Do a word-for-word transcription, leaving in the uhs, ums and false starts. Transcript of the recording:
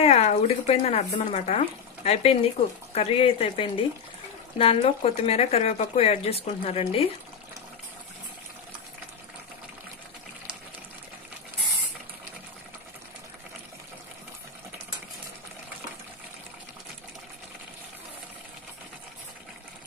ఉడికిపోయిందని అర్థం అనమాట. అయిపోయింది కర్రీ అయితే అయిపోయింది. దానిలో కొత్తిమీర కరివేపాకు యాడ్ చేసుకుంటున్నారండి.